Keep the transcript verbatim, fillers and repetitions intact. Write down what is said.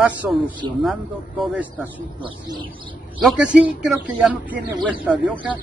Solucionando toda esta situación. Lo que sí creo que ya no tiene vuelta de hoja.